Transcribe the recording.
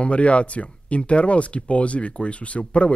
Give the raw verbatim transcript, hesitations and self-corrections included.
Varijacijom. Intervalski pozivi koji su se u prvoj.